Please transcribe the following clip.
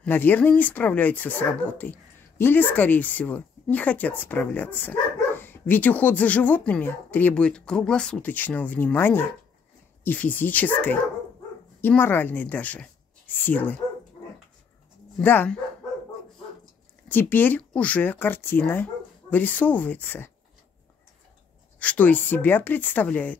Наверное, не справляются с работой. Или, скорее всего, не хотят справляться. Ведь уход за животными требует круглосуточного внимания и физической, и моральной даже силы. Да, теперь уже картина вырисовывается, что из себя представляет.